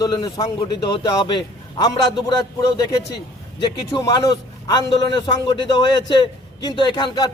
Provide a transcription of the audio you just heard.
আন্দোলনে সংগঠিত হতে হবে। আমরা দুবরাজপুরেও দেখেছি যে কিছু মানুষ আন্দোলনে সংগঠিত হয়েছে, কিন্তু এখানকার